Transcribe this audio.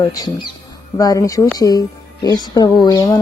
వచ్చెను. వారిని చూచి యేసు ప్రభువు.